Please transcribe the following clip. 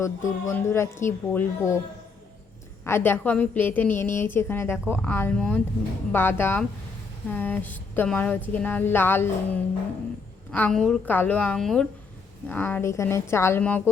রোদ্দুর বন্ধুরা, কি বলবো। আর দেখো আমি প্লেটে নিয়ে নিয়েছি, এখানে দেখো আলমন্ড, বাদাম, তোমার হচ্ছে কিনা লাল আঙুর, কালো আঙুর, আর এখানে চালমগজ।